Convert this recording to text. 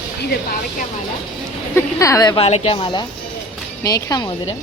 ഇത് പാവയ്ക്കാമാല. അതെ, പാലക്കാമാല, മേഘാമോതിരം.